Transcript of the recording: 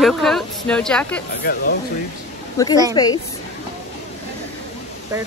No coats, no jackets. I got long sleeves. Look at his face.